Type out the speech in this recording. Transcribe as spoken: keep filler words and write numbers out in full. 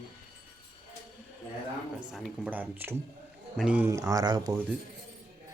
சாமி கும்பிட ஆரம்பிச்சிட்டோம். மணி ஆறாக போகுது.